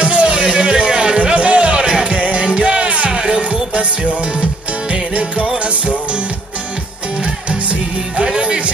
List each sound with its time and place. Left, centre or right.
0.0 s music: right
3.1 s music: centre
8.2 s music: right